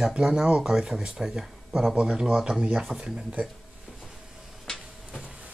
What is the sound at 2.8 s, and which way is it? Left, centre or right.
Speech, centre.